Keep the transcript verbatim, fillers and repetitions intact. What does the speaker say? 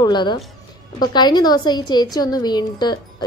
ഉള്ളത്. അപ്പോൾ കഴിഞ്ഞ ദിവസം ഈ ചേച്ചി ഒന്ന് വീണിട്ട്.